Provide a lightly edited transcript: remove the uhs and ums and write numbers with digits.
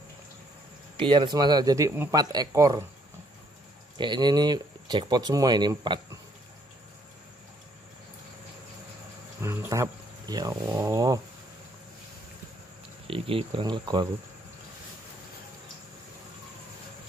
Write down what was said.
Kian semasa jadi 4 ekor. Kayaknya ini jackpot semua ini 4. Mantap ya Allah. Iki kurang lego aku.